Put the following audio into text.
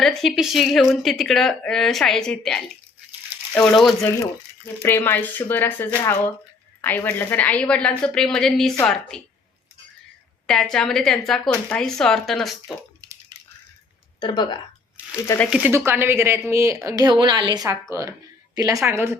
परत ही पिशवी घेऊन ती तिकडं शाळेच्या इथे आली, एवढं ओझं घेऊन. हे प्रेम आयुष्यभर असंच राहावं आई वडिलांचं. आणि आई वडिलांचं प्रेम म्हणजे निस्वार्थी, त्याच्यामध्ये त्यांचा कोणताही स्वार्थ नसतो. तर बघा, इथं आता किती दुकानं वगैरे आहेत. मी घेऊन आले साखर, तिला सांगत होते.